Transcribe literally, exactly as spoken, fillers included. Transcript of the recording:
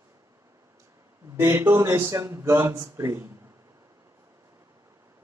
Detonation gun spraying.